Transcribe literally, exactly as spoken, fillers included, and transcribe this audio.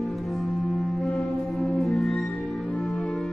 (no speech)